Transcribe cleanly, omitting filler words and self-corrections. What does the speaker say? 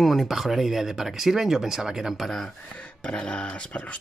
Ni pajolera idea de para qué sirven. Yo pensaba que eran para los